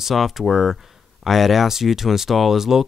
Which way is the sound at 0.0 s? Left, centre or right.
Centre.